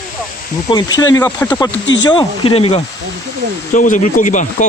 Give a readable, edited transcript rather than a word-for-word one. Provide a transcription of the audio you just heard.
물고기 피레미가 팔떡팔떡 뛰죠? 피레미가. 저거 보세요, 물고기 봐.